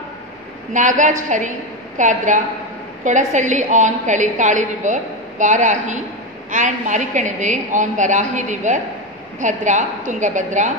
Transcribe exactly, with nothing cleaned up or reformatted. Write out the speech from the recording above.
Nagajhari, Kadra, Kodasalli on Kali, Kali River, Varahi and Marikanive on Varahi River, Bhadra, Tungabhadra.